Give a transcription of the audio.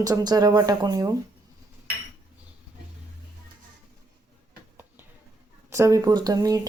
चमचा रवा टाकून घेऊ. चवीपुरतं मीठ.